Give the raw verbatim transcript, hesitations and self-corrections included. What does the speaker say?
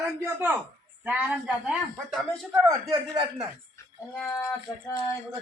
ગયો તો. ચારમ જાતા એમ? પણ તમે શું કરો અડધી અડધી રાતના? એટલે ચકાઈ બધો.